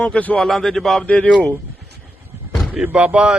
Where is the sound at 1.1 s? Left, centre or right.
Left.